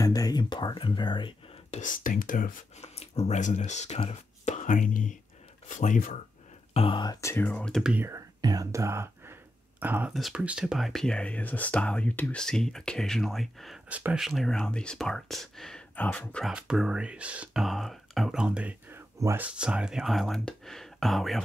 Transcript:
And they impart a very distinctive, resinous, kind of piney flavor to the beer. And the Spruce Tip IPA is a style you do see occasionally, especially around these parts, from craft breweries out on the west side of the island. We have